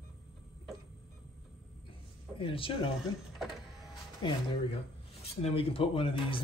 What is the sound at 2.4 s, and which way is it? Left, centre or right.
Speech, left.